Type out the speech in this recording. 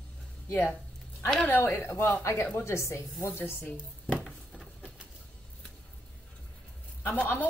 Yeah. I don't know. Well, we'll just see. We'll just see. I'm